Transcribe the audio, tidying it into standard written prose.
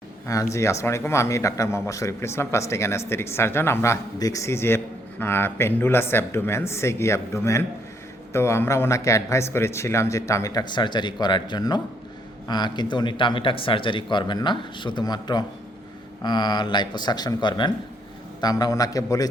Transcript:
জি, আসসালামু আলাইকুম। আমি doctor Mohammad Shariful Islam, plastic and aesthetic surgeon. আমরা দেখছি যে পেন্ডুলাস অ্যাবডোমেন, সেগি অ্যাবডোমেন। তো আমরা ওনাকে অ্যাডভাইস করেছিলাম যে tummy tuck surgery করার জন্য, কিন্তু উনি tummy tuck surgery করবেন না, শুধুমাত্র লাইপোসাকশন করবেন। তা আমরা ওনাকে বলে।